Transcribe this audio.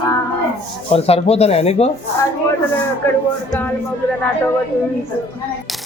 మరి సరిపోతానే నీకు? ఎక్కడికి పోను, కాలు మొగ్గుల నాతో.